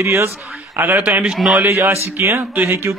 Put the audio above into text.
حظ۔ اگر تۄہہِ اَمِچ نالیج آسہِ کینٛہہ، تُہۍ ہیٚکِو۔